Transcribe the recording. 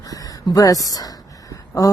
Без.